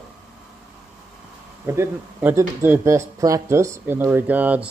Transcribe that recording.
I didn't do best practice in the regards